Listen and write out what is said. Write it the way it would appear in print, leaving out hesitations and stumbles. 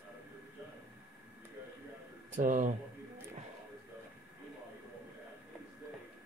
So.